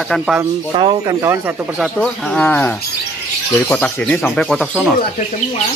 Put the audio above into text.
Akan pantau kan kawan satu persatu. Nah, dari kotak sini sampai kotak sono. Ada semua.